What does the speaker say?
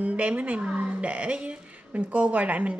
Đem cái này mình để, mình cover lại, mình.